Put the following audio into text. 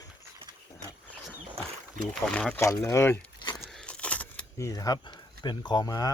นะฮะ ดูคอม้าก่อนเลย นี่นะครับ เป็นคอม้า